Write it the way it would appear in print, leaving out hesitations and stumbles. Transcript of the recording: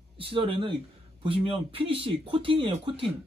시설에는 보시면 피니시 코팅이에요. 코팅.